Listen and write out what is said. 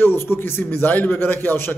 उसको किसी मिसाइल वगैरह की आवश्यकता।